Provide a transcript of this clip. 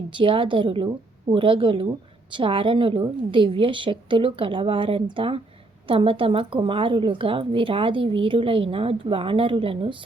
విద్యాధరులు, ఉరగులు, చారణులు, దివ్యశక్తులు కలవారంతా తమ తమ కుమారులుగా వీరాధి వీరులైన వానరులను.